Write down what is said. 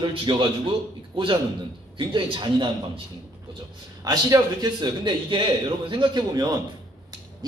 죽여가지고 꽂아놓는 굉장히 잔인한 방식인 거죠. 아시리아가 그렇게 했어요. 근데 이게 여러분 생각해보면